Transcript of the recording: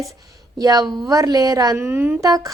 ఎవ్వరు లేరు, అంతా.